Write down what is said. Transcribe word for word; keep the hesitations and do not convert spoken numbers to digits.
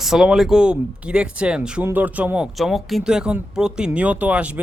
আসসালামু আলাইকুম। কি দেখছেন? সুন্দর চমক। চমক কিন্তু এখন প্রতিনিয়ত আসবে।